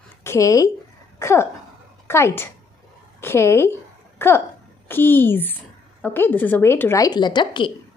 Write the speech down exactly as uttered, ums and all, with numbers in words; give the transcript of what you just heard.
K, K, kite. K, K, keys. Okay, this is a way to write letter K.